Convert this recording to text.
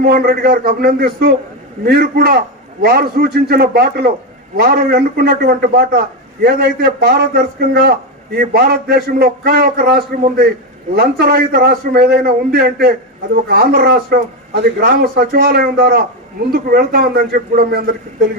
జగన్మోహన్ రెడ్డి గారికి అభినందిస్తూ, మీరు కూడా వారు సూచించిన బాటలో, వారు ఎన్నుకున్నటువంటి బాట ఏదైతే పారదర్శకంగా ఈ భారతదేశంలో ఒకే ఒక రాష్ట్రం ఉంది, లంచరహిత రాష్ట్రం ఏదైనా ఉంది అంటే అది ఒక ఆంధ్ర రాష్ట్రం. అది గ్రామ సచివాలయం ద్వారా ముందుకు వెళ్తా ఉందని చెప్పి కూడా మీ అందరికీ.